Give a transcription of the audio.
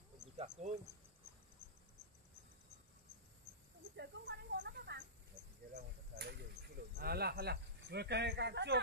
Tunggu jagung. Tunggu jagung kok ning kono to, Kang? Lah piye lah wong tegale ya iki lho. Alah alah. Kowe kae kacau.